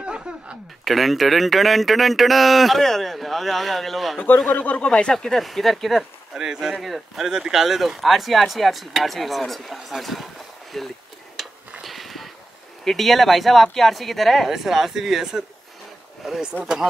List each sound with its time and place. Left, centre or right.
0.0 s a sound: right
0.8 s speech: centre
4.5 s speech: left
5.1 s speech: centre
6.3 s speech: centre
11.8 s a sound: centre
12.8 s speech: centre
14.5 s speech: centre